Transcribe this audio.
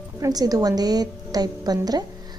Friends, ಇದು ಒಂದೇ type ಬಂದರೆ.